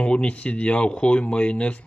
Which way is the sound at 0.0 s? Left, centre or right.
Left.